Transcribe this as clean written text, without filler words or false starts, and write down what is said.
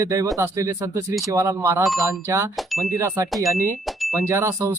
दैवत असलेले संत श्री सेवालाल महाराजांच्या मंदिरासाठी आणि बंजारा.